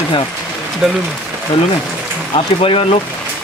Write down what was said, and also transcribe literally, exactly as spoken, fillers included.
थे आप? डल्लू में। डल्लू में। आपके परिवार लोग?